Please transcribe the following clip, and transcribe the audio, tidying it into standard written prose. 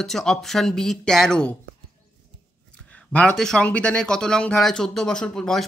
হচ্ছে option B 13। ভারতের সংবিধানের কত নং ধারায় 14 বছর বয়স